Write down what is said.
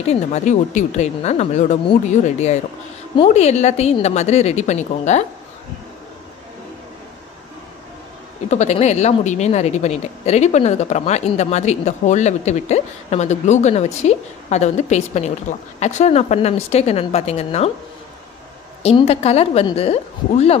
இந்த மாதிரி ஒட்டி விட்டுறீங்கன்னா நம்மளோட மூடியும் ரெடி ஆயிரும். மூடி எல்லாத்தையும் இந்த மாதிரி ரெடி பண்ணிக்கோங்க. இப்போ பார்த்திங்கன்னா எல்லா முடியுமே நான் ரெடி பண்ணிட்டேன். ரெடி பண்ணதுக்கப்புறமா இந்த மாதிரி இந்த ஹோலில் விட்டு விட்டு நம்ம அந்த க்ளூகனை வச்சு அதை வந்து பேஸ்ட் பண்ணி விட்டுறலாம். ஆக்சுவலாக நான் பண்ண மிஸ்டேக் என்னென்னு பார்த்தீங்கன்னா, இந்த கலர் வந்து உள்ளே